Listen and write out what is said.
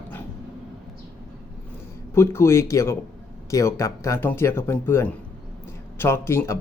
พูดคุยเกี่ยวกับการท่องเที่ยวกับเพื่อนๆ Talking.